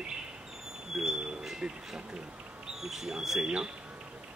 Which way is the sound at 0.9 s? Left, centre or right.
Centre.